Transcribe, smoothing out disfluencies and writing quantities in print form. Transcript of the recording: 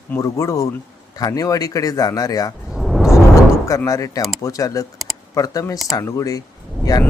मुरगुडहून ठाणेवाडीकडे जाणाऱ्या दूध वाहतूक करणारे टेम्पो चालक प्रथमेश सांडगुडे यांना.